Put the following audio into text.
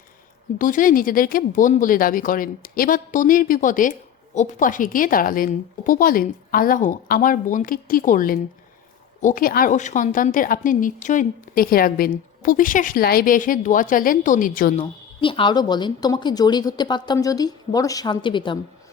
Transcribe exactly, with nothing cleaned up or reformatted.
দুজনে নিজেদেরকে বোন বলে দাবি করেন। এবার তনির বিপদে অপু পাশে গিয়ে দাঁড়ালেন। অপু বলেন, আল্লাহ আমার বোনকে কি করলেন, ওকে আর ওর সন্তানদের আপনি নিশ্চয় দেখে রাখবেন। অপু বিশ্বাস লাইভে এসে দোয়া চাইলেন তনির জন্য। তিনি আরও বলেন, তোমাকে জড়িয়ে ধরতে পারতাম যদি, বড় শান্তি পেতাম।